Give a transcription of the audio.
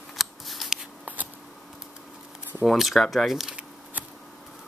1 Scrap Dragon.